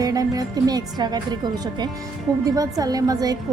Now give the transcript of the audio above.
वेळ नाही मिळत की मी एक्स्ट्रा काहीतरी करू शकेन. खूप दिवस चालले माझं एक.